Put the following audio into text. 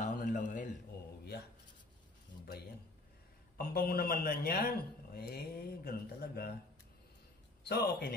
Ng laurel. Oh, yeah. Ano ba yan? Ang bango naman na niyan. Eh, ganun talaga. So, okay na.